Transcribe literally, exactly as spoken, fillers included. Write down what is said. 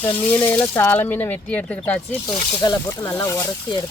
இப்போ மீனையெல்லாம் சால மீனை வெட்டி எடுத்துக்கிட்டாச்சு. இப்போ உப்புக்கல்லை போட்டு நல்லா உரசி எடுத்து.